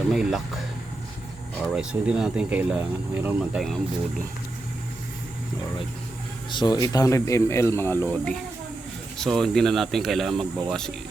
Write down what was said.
May lock. Alright, so hindi na natin kailangan. Mayroon man tayong ambudo. Alright. So 800 ml, mga lodi. So hindi na natin kailangan magbawas.